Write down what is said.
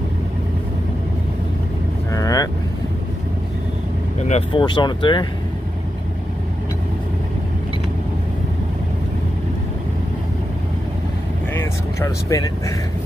All right, enough force on it there. And it's gonna try to spin it.